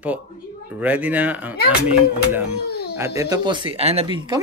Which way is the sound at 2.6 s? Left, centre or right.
Left.